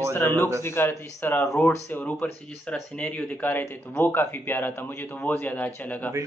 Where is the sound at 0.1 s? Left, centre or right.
Left.